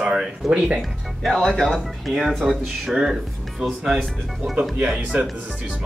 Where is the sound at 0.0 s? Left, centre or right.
Centre.